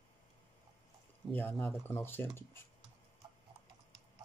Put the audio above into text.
Já, nada com 9 cêntimos.